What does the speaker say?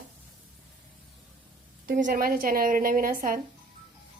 तुम्ही जर माझ्या चॅनलवर नवीन असाल.